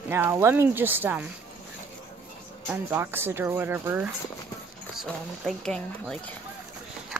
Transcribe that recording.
Now let me just unbox it or whatever. So I'm thinking like.